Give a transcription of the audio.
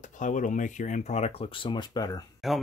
The plywood will make your end product look so much better. To help